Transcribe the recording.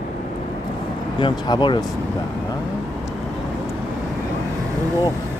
그냥 자버렸습니다. 그리고.